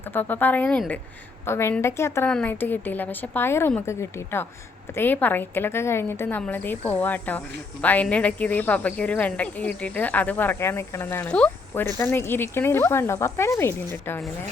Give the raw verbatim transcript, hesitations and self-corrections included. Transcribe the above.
പപ്പ പറയുന്നുണ്ട്. അപ്പോൾ വെണ്ടയ്ക്ക അത്ര നന്നായിട്ട് കിട്ടിയില്ല, പക്ഷെ പയർ നമുക്ക് കിട്ടിട്ടോ. അപ്പോൾ ദേ പറയ്ക്കലൊക്കെ കഴിഞ്ഞിട്ട് നമ്മളിതേ പോവാട്ടോ. അപ്പോൾ അതിന്റെ ഇടയ്ക്ക് ഇതേ പപ്പയ്ക്ക് ഒരു വെണ്ടയ്ക്ക കിട്ടിയിട്ട് അത് പറിക്കാൻ നിൽക്കണതാണ്. ഒരുത്തൻ ഇരിക്കണ ഇരിപ്പുണ്ടോ, പപ്പേനെ പേടിയുണ്ട് കേട്ടോ അവന്.